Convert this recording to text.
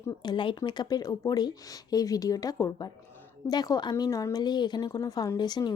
Light মেকআপের ওপরেই এই ভিডিওটা করবার। দেখো, আমি নর্মালি এখানে কোনো ফাউন্ডেশন।